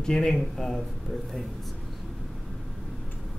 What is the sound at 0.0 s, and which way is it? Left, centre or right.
Speech, centre.